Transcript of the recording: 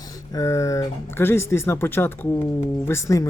Кажись, десь на початку весни ми.